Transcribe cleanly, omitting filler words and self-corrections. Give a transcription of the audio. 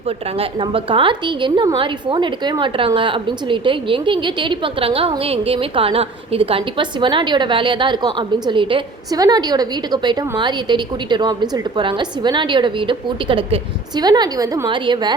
போட்டுறாங்க. நம்ம கார்த்தி என்ன மாதிரி ஃபோன் எடுக்கவே மாட்டுறாங்க அப்படின்னு சொல்லிட்டு எங்கெங்கேயோ தேடி பார்க்குறாங்க. அவங்க எங்கேயுமே காணோம். இது கண்டிப்பாக சிவனாண்டியோட வேலையாக தான் இருக்கும் அப்படின்னு சொல்லிட்டு சிவனாண்டியோட வீட்டுக்கு போயிட்டு மாரியை தேடி கூட்டிட்டு வருவோம் அப்படின்னு சொல்லிட்டு போகிறாங்க. சிவனாண்டியோட வீடு பூட்டி கிடக்கு. சிவனாண்டி வந்து மாரியை வேற